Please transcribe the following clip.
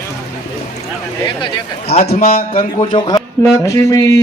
હાથમાં કંકુ ચોખા. લક્ષ્મી.